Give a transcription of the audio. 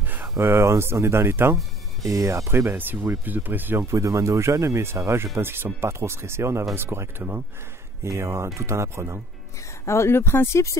On est dans les temps. Et après, si vous voulez plus de précision, vous pouvez demander aux jeunes, mais ça va, je pense qu'ils sont pas trop stressés, on avance correctement et tout en apprenant. Alors le principe, c'est